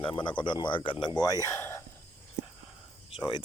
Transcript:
Naman ako doon, mga gandang buhay. So ito.